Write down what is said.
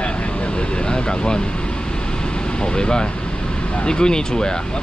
对对对，按呢仝款，哦，袂歹。你几年厝的啊？我。